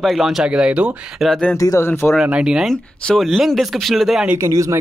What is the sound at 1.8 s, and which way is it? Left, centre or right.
Speech, left.